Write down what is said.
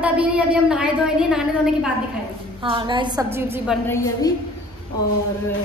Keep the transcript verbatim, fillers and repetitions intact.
अभी नहीं, अभी हम नहाए धोए नहीं, नहाने धोने के बाद दिखाएंगे। हाँ गाइस सब्जी उब्जी बन रही है अभी और।